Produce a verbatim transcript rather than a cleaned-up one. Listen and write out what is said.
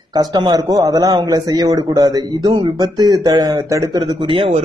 கஷ்டமா இருக்கோ அதெல்லாம் அவங்கள செய்ய விடக்கூடாது. இதுவும் விபத்து த- தடுக்கிறதுக்குரிய ஒரு.